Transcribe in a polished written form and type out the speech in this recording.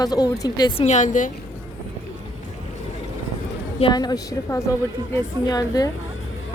Fazla overthinkleyesim geldi. Yani aşırı fazla overthinkleyesim geldi.